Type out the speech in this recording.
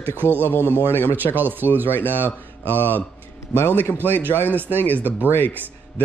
The coolant level in the morning. I'm gonna check all the fluids right now. My only complaint driving this thing is the brakes.